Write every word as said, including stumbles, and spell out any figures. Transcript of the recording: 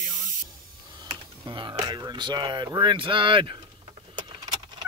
All right, we're inside. We're inside.